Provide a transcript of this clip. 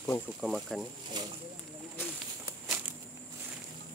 Pun suka makan ni.